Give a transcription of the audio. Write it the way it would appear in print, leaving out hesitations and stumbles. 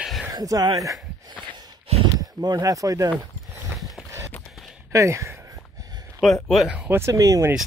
It's all right. More than halfway done. Hey, what's it mean when you